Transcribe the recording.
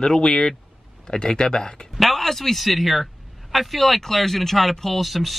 Little weird. I take that back. Now, as we sit here, I feel like Claire's gonna try to pull some